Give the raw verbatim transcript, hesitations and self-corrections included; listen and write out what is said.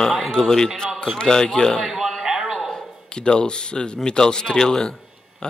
Говорит, когда я кидал, метал стрелы.